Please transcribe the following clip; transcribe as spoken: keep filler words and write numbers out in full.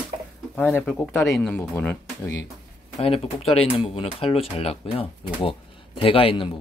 파인애플 꼭다리에 있는 부분을 여기 파인애플 꼭다리에 있는 부분을 칼로 잘랐고요. 요거 대가 있는 부분.